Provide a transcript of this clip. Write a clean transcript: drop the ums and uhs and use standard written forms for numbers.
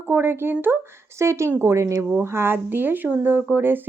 করে কিন্তু সেটিং করে নেব, হাত দিয়ে সুন্দর করে।